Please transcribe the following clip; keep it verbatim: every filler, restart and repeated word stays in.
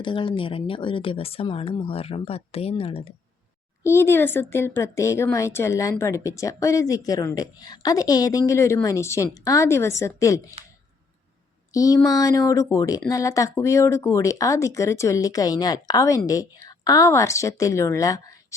നിറഞ്ഞ ഒരു ദിവസമാണ് മുഹറം പത്ത് എന്നുള്ളത്. ഈ ദിവസത്തിൽ പ്രത്യേകമായി ചൊല്ലാൻ പഠിപ്പിച്ച ഒരു ദിക്റുണ്ട്. അത് ഏതെങ്കിലും ഒരു മനുഷ്യൻ ആ ദിവസത്തിൽ ഈമാനോടുകൂടി നല്ല തഖ്വയോടുകൂടി ആ ദിക്ർ ചൊല്ലിക്കഴിഞ്ഞാൽ അവന്റെ ആ വർഷത്തിലുള്ള.